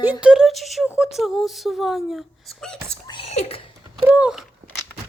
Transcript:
І, до речі, чого це голосування? Squeak, squeak! Рох.